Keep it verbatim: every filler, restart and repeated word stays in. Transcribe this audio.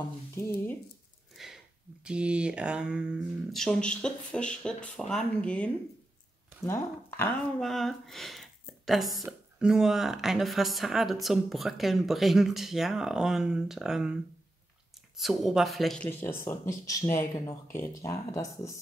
Die, die ähm, schon Schritt für Schritt vorangehen, ne? Aber das nur eine Fassade zum Bröckeln bringt, ja, und ähm, zu oberflächlich ist und nicht schnell genug geht, ja. Das ist